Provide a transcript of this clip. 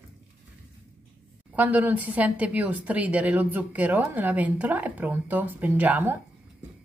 Quando non si sente più stridere lo zucchero nella pentola è pronto, spengiamo.